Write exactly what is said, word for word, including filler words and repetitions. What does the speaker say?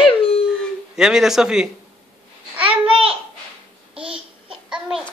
Ya mira, Sofi.